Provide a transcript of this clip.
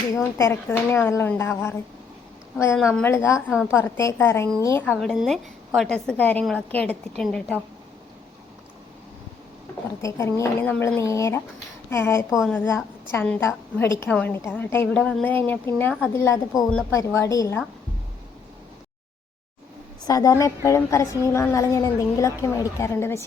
അധികവും തിരക്ക് തന്നെയാണല്ലോ ഉണ്ടാവാറ്. അപ്പോൾ നമ്മളിതാ പുറത്തേക്ക് ഇറങ്ങി അവിടുന്ന് ഫോട്ടോസ് കാര്യങ്ങളൊക്കെ എടുത്തിട്ടുണ്ട് കേട്ടോ. പുറത്തേക്ക് ഇറങ്ങി ഇനി നമ്മൾ നേരെ പോകുന്നത് ചന്ത മേടിക്കാൻ വേണ്ടിയിട്ടാണ് കേട്ടോ. ഇവിടെ വന്നു കഴിഞ്ഞാൽ പിന്നെ അതില്ലാതെ പോകുന്ന പരിപാടിയില്ല. സാധാരണ എപ്പോഴും പറശ്ശിനിയിൽ വന്നാലും ഞാൻ എന്തെങ്കിലുമൊക്കെ മേടിക്കാറുണ്ട്. പക്ഷേ.